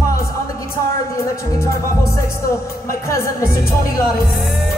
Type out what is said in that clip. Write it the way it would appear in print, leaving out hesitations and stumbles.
On the guitar, the electric guitar, bajo sexto, my cousin, Mr. Tony Lares.